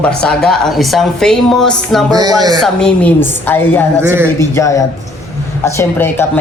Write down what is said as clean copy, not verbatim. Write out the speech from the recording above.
Barzaga, ang isang famous number one sa memes. Ayan, at si Baby Giant. At syempre, Kap.